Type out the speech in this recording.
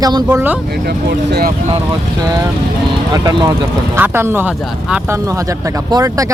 কেমন পড়লো? এটা পড়ছে আপনার হচ্ছে 58,000 টাকা। 58,000, 58,000 টাকা। পরেরটা?